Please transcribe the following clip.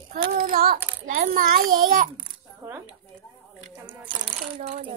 佢會攞兩碼嘢嘅。好啦，咁我就攞。